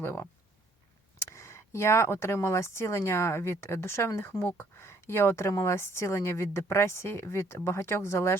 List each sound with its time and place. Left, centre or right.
0.0 s a woman's voice: left